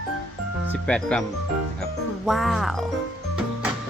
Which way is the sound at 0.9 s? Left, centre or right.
Centre.